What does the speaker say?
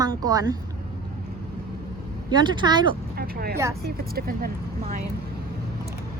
ມັງກອນ. You want to try ລູກ? I'll try it. Yeah. See if it's different than mine.